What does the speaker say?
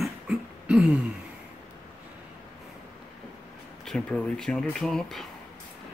Temporary countertop.